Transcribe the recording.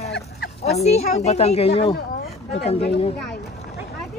Oh, see how Ang they make the Batanggenyo. ano, oh, Batanggenyo. Malunggay.